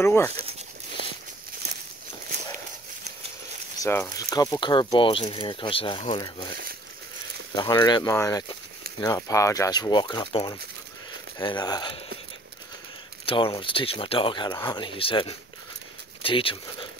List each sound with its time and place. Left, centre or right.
0.0 s speech: centre
3.7 s speech: centre
7.5 s speech: centre
13.2 s speech: left